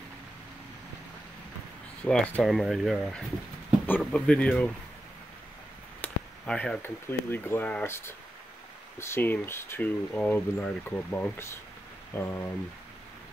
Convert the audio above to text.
Last time I put up a video, I have completely glassed the seams to all of the Nidacore bunks.